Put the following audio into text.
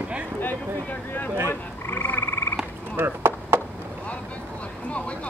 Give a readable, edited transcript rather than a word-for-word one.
Hey, go feed that green boy. Murph. Come on, wake up.